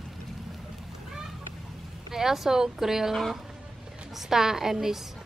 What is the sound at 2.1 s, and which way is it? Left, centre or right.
Speech, centre.